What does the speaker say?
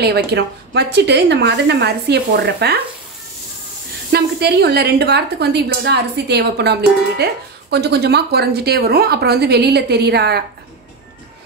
வைக்கிறோம். வச்சுட்டு இந்த மாதிரி நம்ம அரிசியை போடுறப்ப நமக்கு தெரியும்ல 2 வாரத்துக்கு வந்து இவ்வளோதான் அரிசி தேவைப்படும் அப்படின்னு சொல்லிட்டு கொஞ்சம் கொஞ்சமாக குறைஞ்சிட்டே வரும். அப்புறம் வந்து வெளியில் தெரிகிற.